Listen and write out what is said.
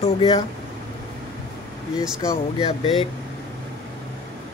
हो गया, ये इसका हो गया बैक।